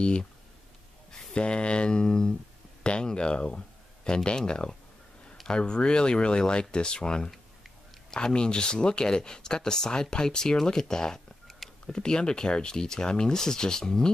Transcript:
Fandango. Fandango. I really, really like this one. I mean, just look at it. It's got the side pipes here. Look at that. Look at the undercarriage detail. I mean, this is just neat.